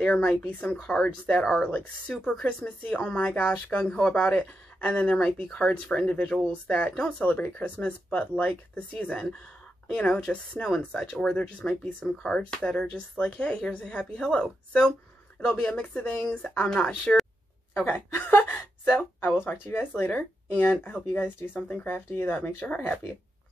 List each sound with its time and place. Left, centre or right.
0.0 s speech: centre
17.8 s speech: left